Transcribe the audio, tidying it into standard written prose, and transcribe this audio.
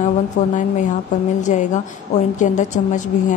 149 में यहाँ पर मिल जाएगा। और इनके अंदर चम्मच भी है।